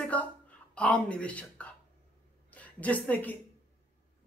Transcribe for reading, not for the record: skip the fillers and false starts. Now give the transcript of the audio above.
का, आम निवेशक का, जिसने कि